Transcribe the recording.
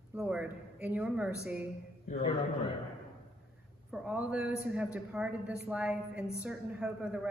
Lord, in your mercy, Hear our prayer. For all those who have departed this life in certain hope of the